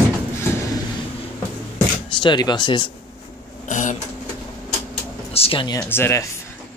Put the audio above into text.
Sturdy buses, Scania ZF.